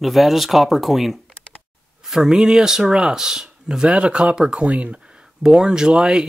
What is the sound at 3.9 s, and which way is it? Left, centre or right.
Speech, right.